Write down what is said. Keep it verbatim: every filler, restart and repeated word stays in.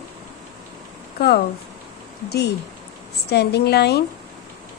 Curve. D. Standing line.